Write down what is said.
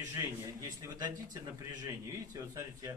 Напряжение. Если вы дадите напряжение, видите, вот смотрите, я